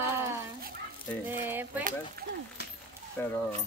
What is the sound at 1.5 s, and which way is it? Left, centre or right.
Speech, centre.